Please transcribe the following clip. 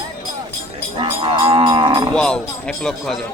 Wow, 1,00,000।